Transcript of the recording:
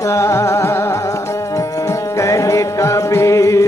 कहे कबीर।